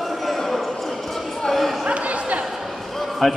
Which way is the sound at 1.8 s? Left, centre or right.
Right.